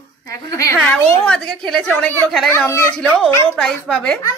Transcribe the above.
হ্যাঁ, ও আজকে খেলেছে, অনেকগুলো খেলায় নাম দিয়েছিল, ও প্রাইজ পাবে।